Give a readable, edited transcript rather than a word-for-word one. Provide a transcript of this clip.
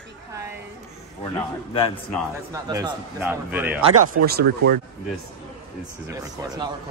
Because we're not. That's not. That's not video. I got forced to record. This isn't recorded.